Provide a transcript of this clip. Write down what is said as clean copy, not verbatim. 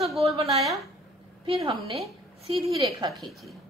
गोल बनाया, फिर हमने सीधी रेखा खींची।